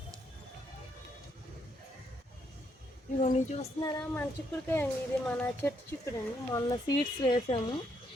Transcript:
ఇదిగోండి చూస్తున్నారా, మన చిక్కుడుకాయ అండి. ఇది మన చెట్టు చిక్కుడు అండి. మొన్న సీడ్స్ వేసాము.